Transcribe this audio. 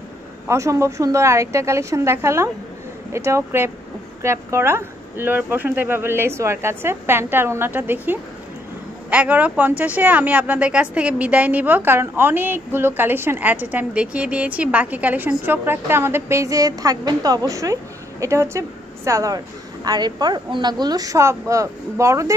অসম্ভব সুন্দর আরেকটা কালেকশন দেখালাম, এটাও ক্র্যাপ করা, লোয়ার পোর্শনটা এভাবে লেস ওয়ার্ক আছে। প্যান্টটা আর ওনাটা দেখি। 11:50-এ আমি আপনাদের কাছ থেকে বিদায় নিব, কারণ অনেকগুলো collection at a time দেখিয়ে দিয়েছি। বাকি কালেকশন চোখ রাখতে আমাদের পেজে থাকবেন তো অবশ্যই। এটা হচ্ছে সালোয়ার, আর এরপর ওনাগুলো সব বড়দের।